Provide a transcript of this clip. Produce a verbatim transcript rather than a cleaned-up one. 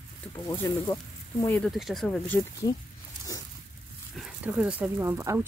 Tu położymy go. Tu moje dotychczasowe grzybki. Trochę zostawiłam w aucie.